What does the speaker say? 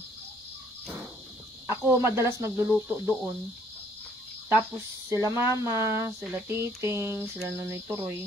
Ako madalas nagluluto doon. Tapos sila mama, sila titing, sila Nonoy Turoy.